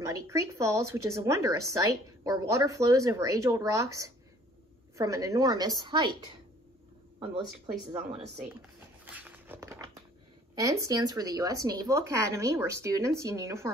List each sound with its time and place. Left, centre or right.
0.0 s a woman's voice: centre
7.2 s a woman's voice: centre
9.0 s a sound: centre
10.5 s a woman's voice: centre